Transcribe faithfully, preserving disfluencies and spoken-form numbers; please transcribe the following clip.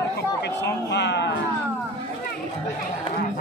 Ke Bukit Sofa.